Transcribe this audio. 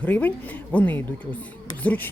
Гривень. Вони йдуть ось зручні.